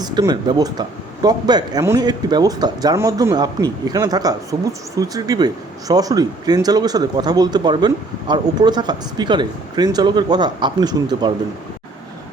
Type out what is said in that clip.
সিস্টেমের ব্যবস্থা। টকব্যাক এমনই একটি ব্যবস্থা যার মাধ্যমে আপনি এখানে থাকা সবুজ সুইচটি টিপে সরাসরি ট্রেন চালকের সাথে কথা বলতে পারবেন, আর ওপরে থাকা স্পিকারে ট্রেন চালকের কথা আপনি শুনতে পারবেন।